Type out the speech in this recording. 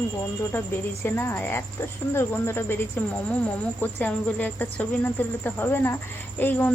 গন্ধটা বেরিয়েছে না, এত সুন্দর গন্ধটা বেরিয়েছে, মোমো মোমো করছে। আমি বলি একটা ছবি না তুললে তো হবে না। এই গন্ধ।